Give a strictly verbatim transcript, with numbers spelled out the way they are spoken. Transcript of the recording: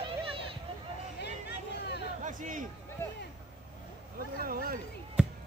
Maxi. Al otro lado, dale.